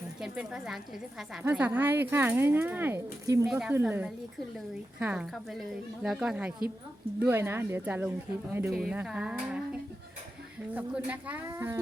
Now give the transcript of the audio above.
เขียนเป็นภาษาอังกฤษหรือภาษาไทย ภาษาไทยค่ะง่ายๆ พิมพ์ก็ขึ้นเลย แม่ดาแฟมิลี่ขึ้นเลย ค่ะ กดเข้าไปเลยเนาะ แล้วก็ถ่ายคลิปด้วยนะ เดี๋ยวจะลงคลิปให้ดูนะคะ ขอบคุณนะคะ ค่ะ